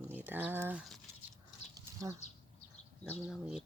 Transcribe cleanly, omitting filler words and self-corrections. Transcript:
입니다. 너무너무.